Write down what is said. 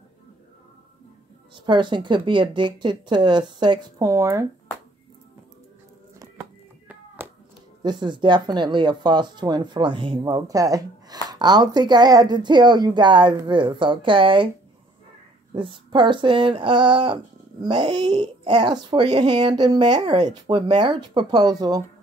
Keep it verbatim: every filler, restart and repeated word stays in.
This person could be addicted to sex porn. This is definitely a false twin flame, okay? I don't think I had to tell you guys this, okay? This person uh, may ask for your hand in marriage with marriage proposal.